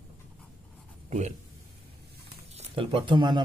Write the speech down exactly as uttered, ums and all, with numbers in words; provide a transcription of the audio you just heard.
twelve। ତାହେଲେ ପ୍ରଥମ ମାନ।